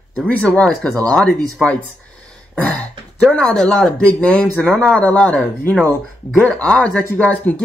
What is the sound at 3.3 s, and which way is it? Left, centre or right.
Speech, centre.